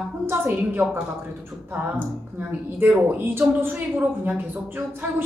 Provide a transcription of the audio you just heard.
혼자서 1인 기업가가 그래도 좋다. 그냥 이대로 이 정도 수익으로 그냥 계속 쭉 살고.